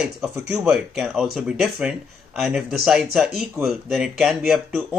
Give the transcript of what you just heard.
Sides of a cuboid can also be different, and if the sides are equal, then it can be up to